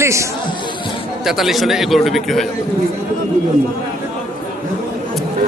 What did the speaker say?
43 হলে এই গরুটি বিক্রি হয়ে যাবে।